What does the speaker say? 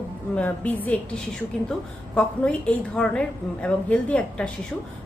Busy একটি শিশু কিন্তু কখনোই এই ধরনের এবং হেলদি একটা শিশু।